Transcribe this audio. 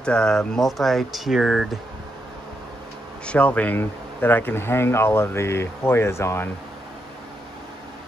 Multi-tiered shelving that I can hang all of the Hoyas on.